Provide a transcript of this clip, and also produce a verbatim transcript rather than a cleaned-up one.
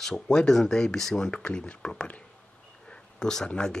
So why doesn't the I E B C want to clean it properly? Those are nagging.